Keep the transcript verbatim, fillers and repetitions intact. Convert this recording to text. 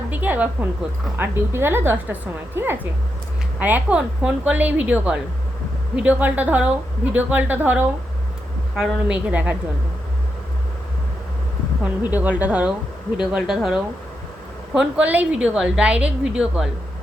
দিকে একবার ফোন করতো, আর ডিউটি গেলে দশটার সময়, ঠিক আছে। আর এখন ফোন করলেই video call, video কলটা ধরো, ভিডিও কলটা ধরো, কারণ ওর মেয়েকে দেখার জন্য। ফোন ভিডিও কলটা ধরো, ভিডিও কলটা ধরো, ফোন করলেই video call, direct video call.